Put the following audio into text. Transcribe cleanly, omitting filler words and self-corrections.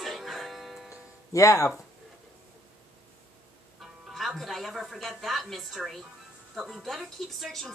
Yeah. How could I ever forget that mystery? But we better keep searching.